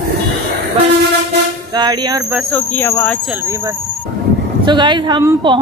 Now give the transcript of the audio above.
बस गाड़ियाँ और बसों की आवाज़ चल रही है बस। तो गाइज हम पहुँच।